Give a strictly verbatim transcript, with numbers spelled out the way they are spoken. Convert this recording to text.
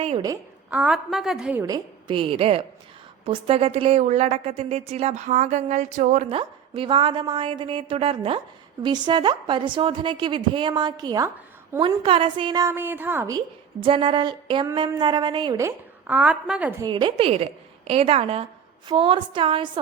യുടെ ആത്മകഥയുടെ പേര്. പുസ്തകത്തിലെ ഉള്ളടക്കത്തിന്റെ ചില ഭാഗങ്ങൾ ചോർന്ന് വിവാദമായതിനെ തുടർന്ന് വിശദ പരിശോധനയ്ക്ക് വിധേയമാക്കിയ മുൻ കരസേനാ മേധാവി general M M നരവനെയുടെ ആത്മകഥയുടെ പേര് ഏതാണ്? Four stars.